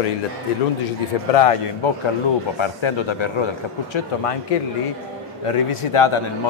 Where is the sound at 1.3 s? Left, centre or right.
Left.